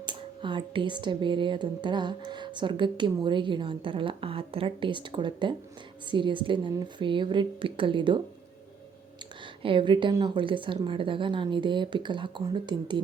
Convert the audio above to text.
ಆ ಟೇಸ್ಟೇ ಬೇರೆ. ಅದೊಂಥರ ಸ್ವರ್ಗಕ್ಕೆ ಮೂರೇ ಗೇಣು ಅಂತಾರಲ್ಲ, ಆ ಥರ ಟೇಸ್ಟ್ ಕೊಡುತ್ತೆ. ಸೀರಿಯಸ್ಲಿ ನನ್ನ ಫೇವ್ರೆಟ್ ಪಿಕ್ಕಲ್ ಇದು. ಎವ್ರಿ ಟೈಮ್ ನಾವು ಹೋಳಿಗೆ ಸಾರು ಮಾಡಿದಾಗ ನಾನು ಇದೇ ಪಿಕ್ಕಲ್ ಹಾಕ್ಕೊಂಡು ತಿಂತೀನಿ.